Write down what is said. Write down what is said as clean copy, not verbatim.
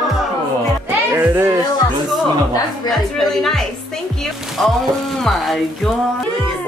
Cool. There it is. Cool. That's really nice. Thank you. Oh my god.